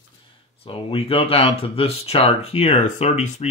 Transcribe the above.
So we go down to this chart here, 33